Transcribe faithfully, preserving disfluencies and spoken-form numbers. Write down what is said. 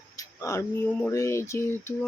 আর মিও আমোরে যেহেতু।